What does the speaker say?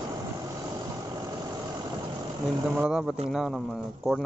இந்த மலை தான் பார்த்திங்கன்னா நம்ம.